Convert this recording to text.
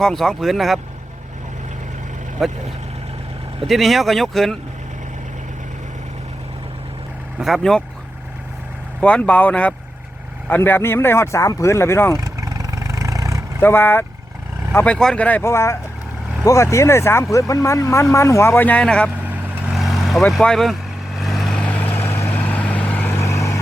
ห้องสองผืนนะครับ บัดนี้เหี่ยวก็ยกขึ้น นะครับ ยก เพราะอันเบานะครับ อันแบบนี้มันได้ฮอดสามผืนแล้วพี่น้อง แต่ว่า เอาไปก้อนก็ได้ เพราะว่า ปกติได้สามผืนมันหัวบ่ใหญ่นะครับ เอาไปปล่อยเบิ่ง